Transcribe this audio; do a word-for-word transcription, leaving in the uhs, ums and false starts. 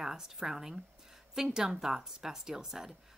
Asked, frowning. Think dumb thoughts, Bastille said.